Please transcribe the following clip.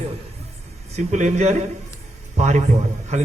Simple, ఏం చేయాలి? పారిపోవాలి.